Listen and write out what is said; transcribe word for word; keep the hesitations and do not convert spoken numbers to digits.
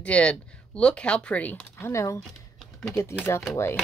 Did. Look how pretty. I know. Let me get these out the way.